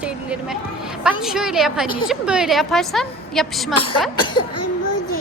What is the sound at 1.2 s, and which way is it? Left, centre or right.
A woman's voice, centre.